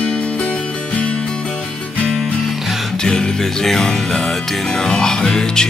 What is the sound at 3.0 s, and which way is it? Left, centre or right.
Music, centre.